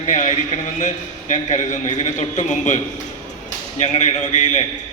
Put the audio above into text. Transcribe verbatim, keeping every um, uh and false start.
തന്നെ ആയിരിക്കണമെന്ന് ഞാൻ കരുതുന്നു. ഇതിന് തൊട്ട് മുമ്പ് ഞങ്ങളുടെ ഇടവകയിലെ